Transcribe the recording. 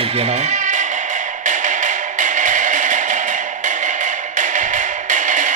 Genau.